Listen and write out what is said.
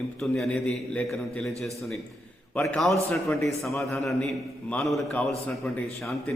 నింపుతుంది అనేది లేఖనం తెలియజేస్తుంది. వారికి కావలసినటువంటి సమాధానాన్ని, మానవులకు కావలసినటువంటి శాంతిని.